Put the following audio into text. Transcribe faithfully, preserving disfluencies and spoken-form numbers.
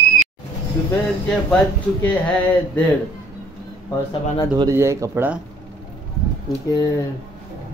दोपहर के बज चुके हैं डेढ़ और शबाना धो रही है कपड़ा, क्योंकि।